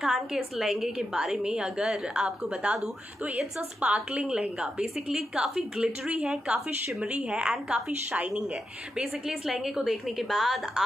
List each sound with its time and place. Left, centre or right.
0.0 s a woman's voice: centre
3.8 s a woman's voice: centre
9.8 s a woman's voice: centre